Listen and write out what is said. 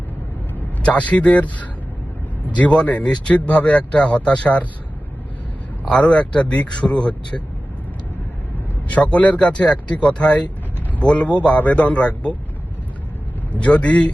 চাষিদের জীবনে নিশ্চিতভাবে একটা হতাশার আরও একটা দিক শুরু হচ্ছে। সকলের কাছে একটি কথাই বলবো বা আবেদন রাখবো, যদি